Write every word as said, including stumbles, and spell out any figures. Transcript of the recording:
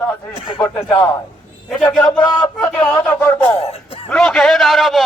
সৃষ্টি করতে চায়। এটাকে আমরা প্রতিহত করব, রুখে দাঁড়াবো।